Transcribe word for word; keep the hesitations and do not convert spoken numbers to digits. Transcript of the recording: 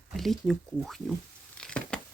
літню кухню.